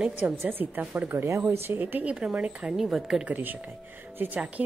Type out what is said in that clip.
એક ચમચા સીતાફળ ગળ્યા હોય છે, એટલે એ પ્રમાણે ખાંડની વધઘટ કરી શકાય. જે ચાખી.